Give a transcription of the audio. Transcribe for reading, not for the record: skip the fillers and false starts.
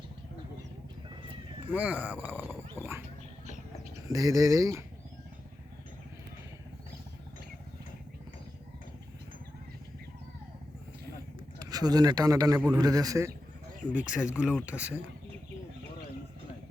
বাহ বাহ বাহ বাহ বাহ, দেখি দেখি দেখি। সুজনে টানা টানে পুট উঠে যাচ্ছে, বিগ সাইজগুলো উঠতেছে।